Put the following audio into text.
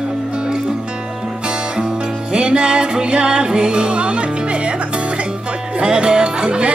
In every alley, at every